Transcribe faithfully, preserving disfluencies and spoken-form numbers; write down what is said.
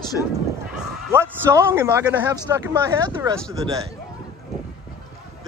What song am I gonna have stuck in my head the rest of the day?